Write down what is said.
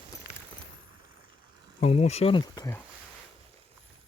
망둥어 씨알은 좋다, 야.